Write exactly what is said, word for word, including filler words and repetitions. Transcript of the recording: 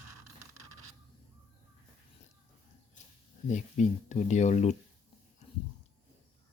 เลขวิ่งตัวเดียวหลุด